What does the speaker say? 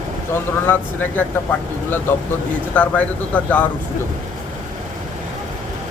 চন্দ্রনাথ সিনহাকে একটা পার্টিকুলার দপ্তর দিয়েছে, তার বাইরে তো তার যাওয়ার সুযোগ নেই।